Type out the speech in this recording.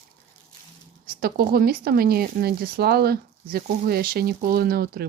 З такого міста мені надіслали, з якого я ще ніколи не отримала.